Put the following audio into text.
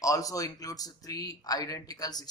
Also includes three identical